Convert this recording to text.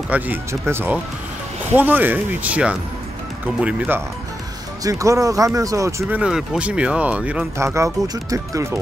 까지 접해서 코너에 위치한 건물입니다. 지금 걸어가면서 주변을 보시면 이런 다가구 주택들도